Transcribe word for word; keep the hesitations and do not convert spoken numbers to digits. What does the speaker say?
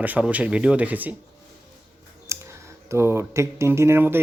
সর্বশেষ ভিডিও দেখেছি। তো ঠিক টিনটিনের মতো।